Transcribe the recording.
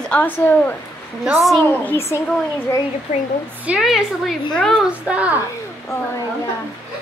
Also, No. He's single and he's ready to Pringle. Seriously, bro, stop. Oh my god.